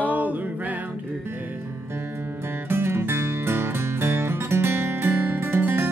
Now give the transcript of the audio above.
All around her head.